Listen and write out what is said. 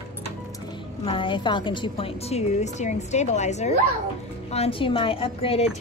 My Falcon 2.2 steering stabilizer onto my upgraded